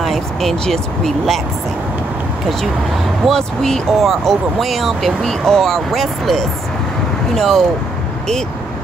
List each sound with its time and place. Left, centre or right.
0.0 s speech: centre
3.3 s speech: centre